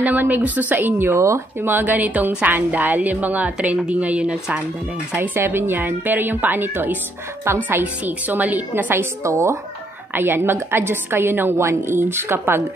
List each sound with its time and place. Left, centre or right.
0.0 s a woman's voice: right
1.2 s speech: right
1.7 s a woman's voice: right
9.2 s speech: right
10.1 s a woman's voice: right